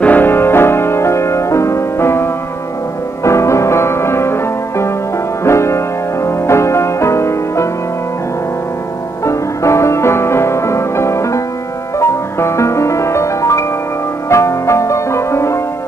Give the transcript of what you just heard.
(no speech)